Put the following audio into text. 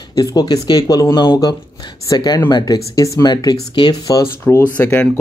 इसको किसके इक्वल होना होगा? सेकेंड मैट्रिक्स, इस मैट्रिक्स के first row second.